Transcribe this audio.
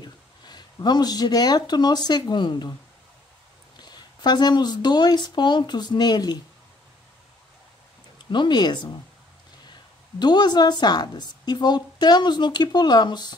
Vamos direto no segundo. Fazemos 2 pontos nele, no mesmo. Duas laçadas e voltamos no que pulamos.